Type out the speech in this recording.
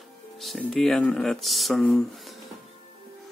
Sindien Letsen.